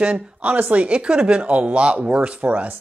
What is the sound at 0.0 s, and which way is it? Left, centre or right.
Speech, right.